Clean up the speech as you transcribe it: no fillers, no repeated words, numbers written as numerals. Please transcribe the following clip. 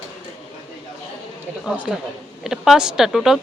ওকে, এটা পাঁচটা, টোটাল।